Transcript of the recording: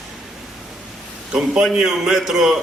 Компанія «Метро»